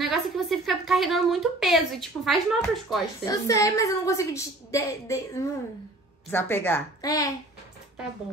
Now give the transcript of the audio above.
O negócio é que você fica carregando muito peso e, tipo, faz mal pras costas. Eu sei, mas eu não consigo Desapegar. É. Tá bom.